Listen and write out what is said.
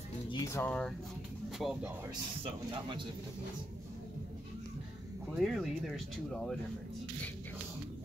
And these are $12, so not much of a difference. Clearly, there's $2 difference.